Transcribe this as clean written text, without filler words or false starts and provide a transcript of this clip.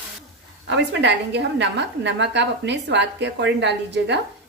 अब इसमें डालेंगे हम नमक। नमक आप अपने स्वाद के अकॉर्डिंग डाल लीजिएगा।